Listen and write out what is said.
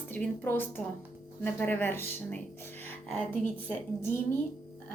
Він просто неперевершений. Дивіться, Дімі.